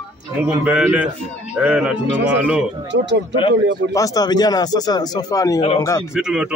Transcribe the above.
Mungu mbele, na tumemwalo. Pastor, vijana sasa so far ni wangapi? Sisi tumetoa.